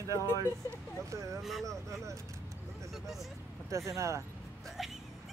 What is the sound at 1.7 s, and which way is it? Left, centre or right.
Speech, right.